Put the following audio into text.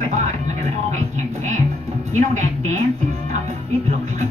Look at that. They can dance. You know that dancing stuff? It looks like.